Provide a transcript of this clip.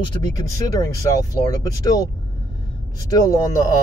To be considering South Florida, but still on the